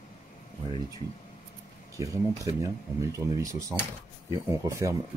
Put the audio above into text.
Voilà l'étui qui est vraiment très bien. On met le tournevis au centre et on referme